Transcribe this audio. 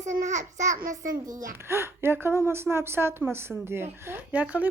Hapse atmasın diye. Yakalamasın, hapse atmasın diye. Yakalayıp.